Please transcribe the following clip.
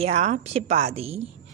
ဖြစ်ပါသည်။